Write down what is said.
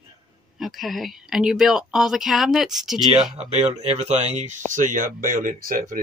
Okay. And you built all the cabinets? Did you? Yeah, I built everything you see. I built it except for this.